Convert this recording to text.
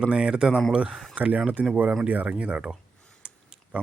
നേരത്തെ നമ്മൾ കല്യാണത്തിന് പോരാൻ വേണ്ടി ഇറങ്ങിയതാട്ടോ. അപ്പം.